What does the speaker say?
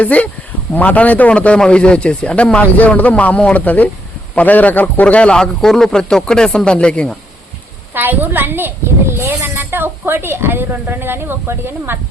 వచ్చేసి మటన్ అయితే వండుతుంది మా విజయ్ వచ్చేసి. అంటే మా విజయ్ వండుతుంది, మా అమ్మ వండుతుంది. 15 రకాల కూరగాయలు, ఆకుకూరలు ప్రతి ఒక్కటి వేస్తాం దాంట్లోకి. ఇంకా కాయగూరలు అన్ని ఇది లేదన్నట్టు ఒక్కోటి, అది రెండు రెండు కానీ ఒక్కోటి కానీ.